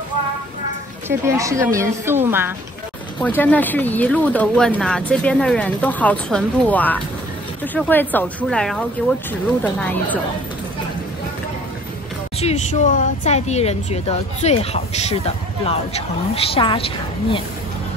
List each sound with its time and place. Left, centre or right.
1.0 s a woman's voice: centre
3.2 s speech: centre
12.4 s speech: left